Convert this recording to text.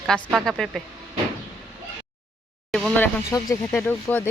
গাছ পাকা পেঁপে। বন্ধুরা এখন সবজি খেতে ঢুকবো।